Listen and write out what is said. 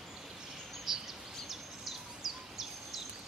(no speech)